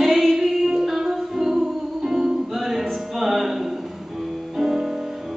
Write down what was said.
Maybe I'm a fool, but it's fun.